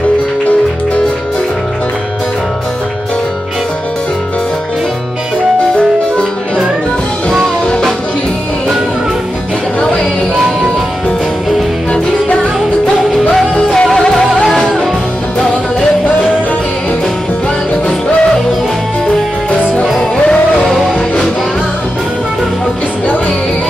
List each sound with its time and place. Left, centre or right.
13.6 s music: centre